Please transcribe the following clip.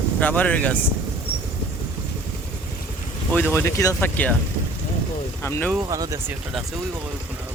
রাবারের গাছ। ওই দেখো, এটা কি গাছ থাকিয়া? আমনেও ওখানে দেখছি একটা গাছে, ওই।